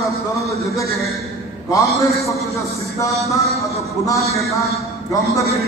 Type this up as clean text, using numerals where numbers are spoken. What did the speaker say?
ತರದ ಜೊತೆಗೆ ಕಾಂಗ್ರೆಸ್ ಪಕ್ಷದ ಸಿದ್ಧಾಂತ ಅಥವಾ ಬುನಾದಿಯನ್ನ ಗಮನದಲ್ಲಿ.